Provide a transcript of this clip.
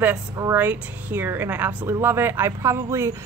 This right here, and I absolutely love it. I probably